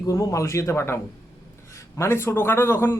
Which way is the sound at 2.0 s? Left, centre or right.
Left.